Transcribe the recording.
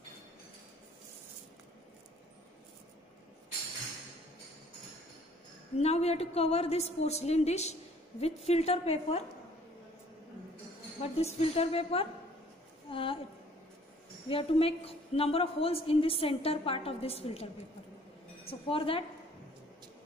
Now we have to cover this porcelain dish with filter paper. But this filter paper, we have to make number of holes in the center part of this filter paper. So for that,